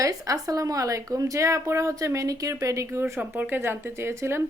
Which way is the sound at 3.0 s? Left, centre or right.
Right.